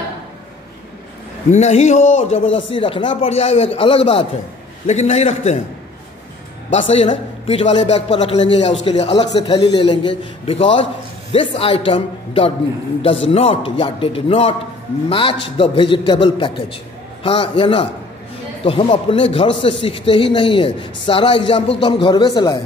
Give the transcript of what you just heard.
नहीं हो, जबरदस्ती रखना पड़ जाए वो एक अलग बात है, लेकिन नहीं रखते हैं। बात सही है ना? पीठ वाले बैग पर रख लेंगे या उसके लिए अलग से थैली ले लेंगे, because this item does not या did not match the vegetable package. हाँ या ना? तो हम अपने घर से सीखते ही नहीं है, सारा एग्जाम्पल तो हम घर से लाए।